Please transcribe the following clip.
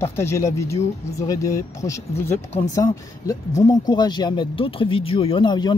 Partagez la vidéo, vous aurez des prochains, comme ça, vous m'encouragez à mettre d'autres vidéos. Il y en a.